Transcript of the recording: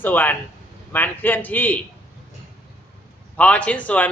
ส่วนมันเคลื่อนที่ พอชิ้นส่วน